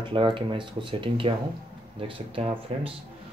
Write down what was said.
लगा के मैं इसको सेटिंग किया हूँ, देख सकते हैं आप फ्रेंड्स।